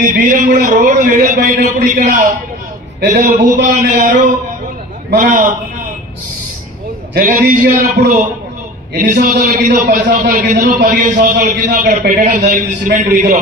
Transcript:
Beeramguda road వెడల్పు అయినప్పుడు ఇక్కడ పెద్దలు భూపాలన్న గారు, మన జగదీష్ గారు అప్పుడు ఎన్ని సంవత్సరాల కింద, 10 సంవత్సరాల కింద, 15 సంవత్సరాల కింద అక్కడ పెట్టడం జరిగింది సిమెంట్ విగ్రహం.